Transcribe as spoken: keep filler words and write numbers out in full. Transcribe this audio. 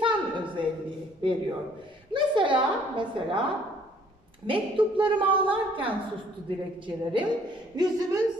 Özelliği veriyor. Mesela, mesela mektuplarım ağlarken sustu dilekçelerim, yüzümün.